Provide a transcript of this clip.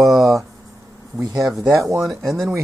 We have that one, and then we